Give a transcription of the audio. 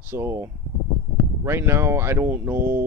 So right now, I don't know.